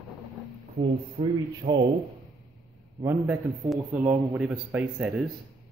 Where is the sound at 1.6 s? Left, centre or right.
Right.